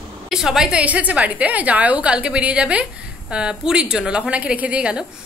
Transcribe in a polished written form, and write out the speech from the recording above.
সবাই তো এসেছে বাড়িতে, জামাইবাবু কালকে বেরিয়ে যাবে পুরীর জন্য, লহনাকে রেখে দিয়ে গেল।